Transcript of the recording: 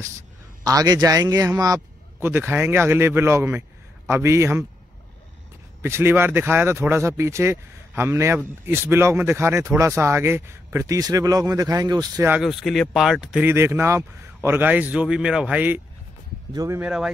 आगे जाएंगे हम, आपको दिखाएंगे अगले ब्लॉग में। अभी हम पिछली बार दिखाया था थोड़ा सा पीछे, हमने अब इस ब्लॉग में दिखा रहे हैं थोड़ा सा आगे, फिर तीसरे ब्लॉग में दिखाएंगे उससे आगे। उसके लिए पार्ट 3 देखना आप। और गाइस जो भी मेरा भाई।